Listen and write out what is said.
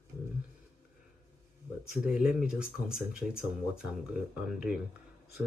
But today, let me just concentrate on what I'm doing. So.